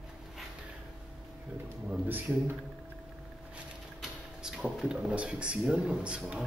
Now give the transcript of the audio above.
Ich werde auch mal ein bisschen das Cockpit anders fixieren, und zwar